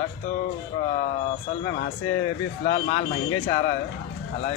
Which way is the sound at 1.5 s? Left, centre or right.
Left.